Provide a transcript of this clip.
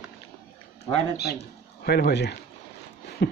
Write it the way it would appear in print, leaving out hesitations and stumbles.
व्हायलाच पाहिजे. व्हायला पाहिजे.